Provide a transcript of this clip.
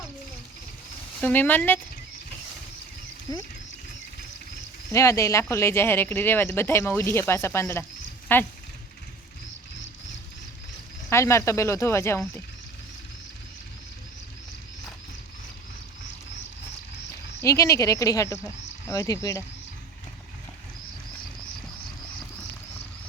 તું મહેમાન ને રેવા દે, લાખો લઈ જાય રેકડી, રેવા દે, બધાયમાં ઉડી હે પાછા પાંદડા. હાલ હાલ, મારે તબેલો ધોવા જાઉં તે. એ કે નહીં કે રેકડી હાટું હે બધી પીડા.